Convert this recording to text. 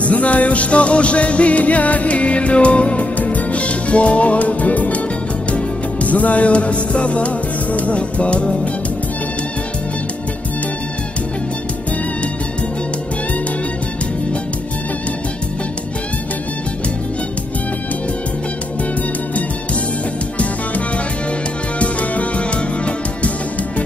Знаю, что уже меня не любишь, мой друг. Знаю, расставаться нам пора.